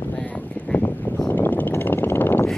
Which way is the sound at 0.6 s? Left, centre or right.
Left.